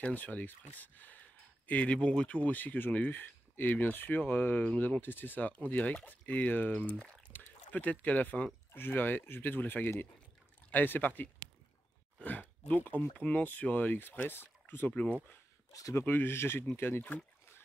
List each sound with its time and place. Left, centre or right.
0.0 s speech: left
14.9 s speech: left
15.9 s speech: left